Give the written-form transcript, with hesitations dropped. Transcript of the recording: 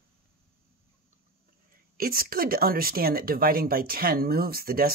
It's good to understand that dividing by 10 moves the decimal